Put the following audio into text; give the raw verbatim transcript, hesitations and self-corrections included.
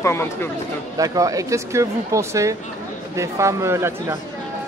Pas mon truc du tout. D'accord. Et qu'est-ce que vous pensez des femmes latinas?